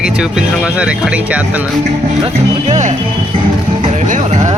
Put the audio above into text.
చూపించడం కోసం రికార్డింగ్ చేస్తున్నాను. తిరగలేమురా.